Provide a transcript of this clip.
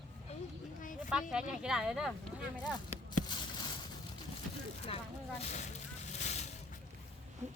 นี่ปักแขนอย่างขี้ได้เลยเด้องามไหมเด้อ ล้างมือก่อน